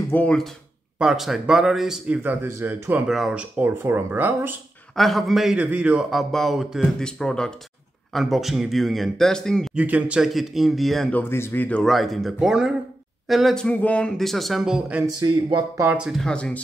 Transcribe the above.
Volt Parkside batteries, if that is 2 ampere hours or 4 ampere hours. I have made a video about this product, unboxing, reviewing and testing. You can check it in the end of this video right in the corner. And let's move on, disassemble and see what parts it has inside.